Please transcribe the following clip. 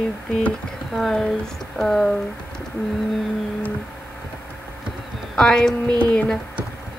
Because of, I mean,